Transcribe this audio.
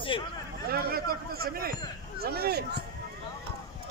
Топката, Шамили! Шамили!